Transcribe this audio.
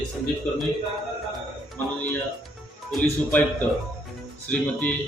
संदीप कर्णिक, माननीय पोलीस उपायुक्त श्रीमती.